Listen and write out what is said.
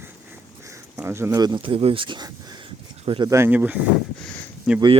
А вже не видно тої вивіски. Виглядає, ніби є.